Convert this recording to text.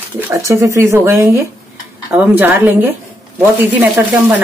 अच्छे से फ्रीज हो गए हैं ये। अब हम जार लेंगे। बहुत इजी मेथड से हम बना।